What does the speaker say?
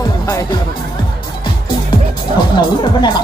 Thục nữ rồi bữa nay.